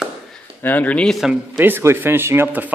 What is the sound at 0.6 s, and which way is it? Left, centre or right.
Speech, centre.